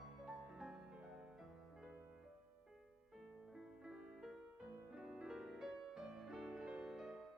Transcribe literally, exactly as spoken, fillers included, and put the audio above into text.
(no speech)